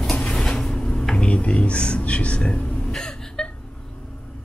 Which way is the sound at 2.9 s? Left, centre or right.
Centre.